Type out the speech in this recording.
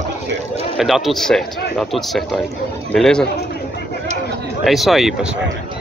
Vai dar tudo certo. Dá tudo certo aí. Beleza? É isso aí, pessoal.